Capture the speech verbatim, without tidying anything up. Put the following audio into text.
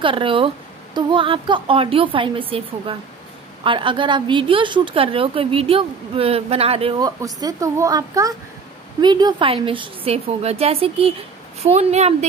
कर रहे हो तो वो आपका ऑडियो फाइल में सेव होगा, और अगर आप वीडियो शूट कर रहे हो, कोई वीडियो बना रहे हो उससे, तो वो आपका वीडियो फाइल में सेव होगा। जैसे कि फ़ोन में आप देख।